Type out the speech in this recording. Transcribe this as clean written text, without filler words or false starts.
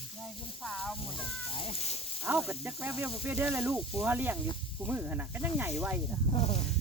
ใหญ่เป็นสาวหมดเลย เอ้า ก็จักแป๊บเดียวบ่เปียเด้อเลย ลูกผู้เฮาเลี้ยงอยู่คู่มื้อหั่นน่ะ ก็ยังใหญ่ไวน่ะ